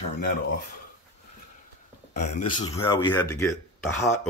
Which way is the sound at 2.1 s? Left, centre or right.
Left.